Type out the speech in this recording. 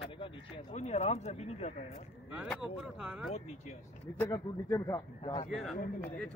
कोई नहीं, आराम से, अभी नहीं जाता यार। ऊपर उठाना। बहुत नीचे है। नीचे कर, तू नीचे बिठा। ये रहा। ये।